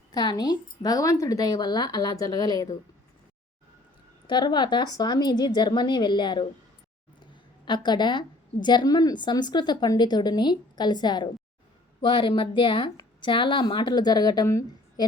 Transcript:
కానీ భగవంతుడి దయ వల్ల అలా జరగలేదు. తర్వాత స్వామీజీ జర్మనీ వెళ్ళారు. అక్కడ జర్మన్ సంస్కృత పండితుడిని కలిశారు. వారి మధ్య చాలా మాటలు జరగటం.